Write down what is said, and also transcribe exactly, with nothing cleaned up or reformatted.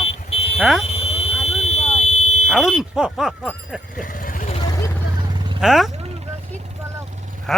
হ্যাঁ, হারুন। হ্যাঁ।